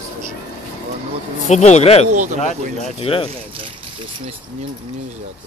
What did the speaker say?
В футбол играют? Футбол там какой-нибудь. Играют? Да. То есть нельзя.